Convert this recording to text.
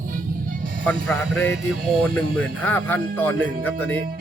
Contrast Ratio 15,000 ต่อ 1 ครับตัวนี้